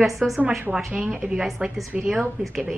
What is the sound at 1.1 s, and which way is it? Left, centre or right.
Speech, centre.